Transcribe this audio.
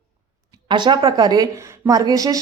अशा प्रकारे मार्गशीर्ष.